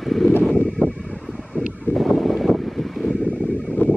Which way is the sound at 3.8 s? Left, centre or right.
Left.